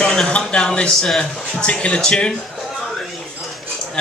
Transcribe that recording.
Trying to hunt down this particular tune.